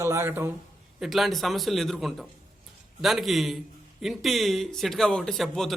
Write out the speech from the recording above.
లాగటం, ఇట్లాంటి సమస్యలను ఎదుర్కొంటాం. దానికి ఇంటి చిట్కా ఒకటి చెప్పబోతున్నాను.